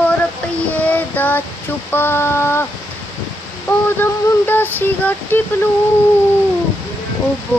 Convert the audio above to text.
روپئیے دا چپا۔ اوہدا منڈا سیگا ٹپلو، اوہ۔